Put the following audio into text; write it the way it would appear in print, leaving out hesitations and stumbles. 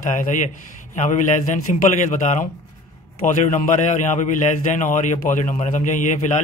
है, सही है। यहाँ पे भी less than, simple case बता रहा हूँ, पॉजिटिव नंबर है, और यहाँ पे भी लेस देन और ये पॉजिटिव नंबर है, समझे। ये फिलहाल।